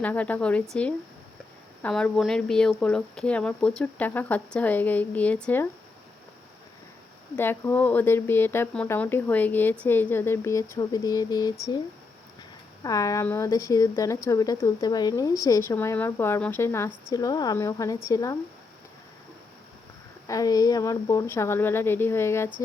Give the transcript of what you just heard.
কেনাকাটা করেছি। আমার বোনের বিয়ে উপলক্ষে আমার প্রচুর টাকা খরচা হয়ে গিয়েছে। দেখো ওদের বিয়েটা মোটামুটি হয়ে গিয়েছে, এই যে ওদের বিয়ের ছবি দিয়ে দিয়েছি। আর আমি ওদের সিঁদুরদানের ছবিটা তুলতে পারিনি, সেই সময় আমার বরমশাই নাচছিল, আমি ওখানে ছিলাম। আর এই আমার বোন সকালবেলা রেডি হয়ে গেছে।